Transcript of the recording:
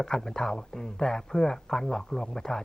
การบรรเทา แต่เพื่อการหลอกลวงประชา